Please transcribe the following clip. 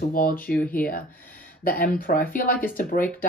Towards you here. The Emperor. I feel like it's to break